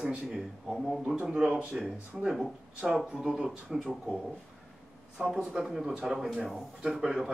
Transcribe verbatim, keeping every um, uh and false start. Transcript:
생식이 어뭐 논점 누락 없이 상당히 목차 구도도 참 좋고 상포석 같은 경우도 잘하고 있네요. 구체적 관리가.